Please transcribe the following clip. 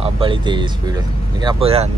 अब बड़ी तेज स्पीड है, लेकिन अब ध्यान।